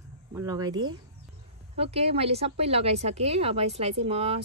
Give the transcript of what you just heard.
म लगाइदिएँ। ओके, मैले सबै लगाइसकेँ। अब यसलाई चाहिँ म।